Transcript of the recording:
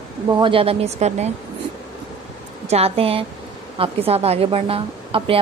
बहुत ज़्यादा मिस कर रहे हैं, चाहते हैं आपके साथ आगे बढ़ना, अपने।